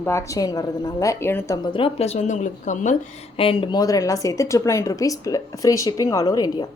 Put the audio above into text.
Back chain வர்றதுனால 750 ரூபா. Plus வந்து உங்களுக்கு கம்மல் அண்ட் மோதிரம் எல்லாம் சேர்த்து 999 rupees, free shipping all over India.